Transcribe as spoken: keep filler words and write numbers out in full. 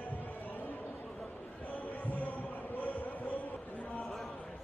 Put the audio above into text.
Então vai ser alguma coisa como uma.